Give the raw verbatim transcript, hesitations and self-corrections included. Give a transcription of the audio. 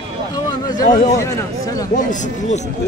هو مازال أنا سلام.